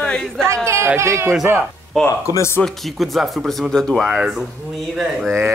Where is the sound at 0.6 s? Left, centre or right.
Right.